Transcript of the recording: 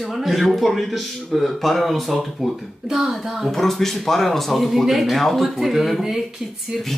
Ili uporno ideš paralelno sa autoputem. Da. Uporno smišljaj paralelno sa autoputem, ne autoputem, nego neki cirkus.